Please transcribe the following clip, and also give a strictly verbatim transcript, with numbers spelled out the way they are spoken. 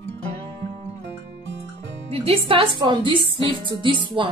The distance from this sleeve to this one.